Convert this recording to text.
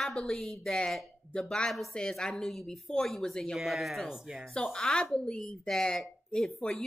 I believe that the Bible says, I knew you before you was in your mother's womb. Yes. So I believe that if for you